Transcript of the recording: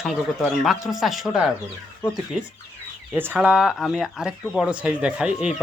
সংগ্রহ করতে পারেন মাত্র 400 টাকা করে প্রতি পিস। এছাড়া আমি আরেকটু বড় সাইজ দেখাই। এই।